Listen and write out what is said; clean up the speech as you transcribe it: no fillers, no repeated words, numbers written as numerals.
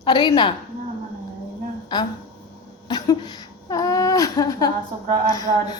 Harina. Na, man, harina. Ah. Sobraan ra.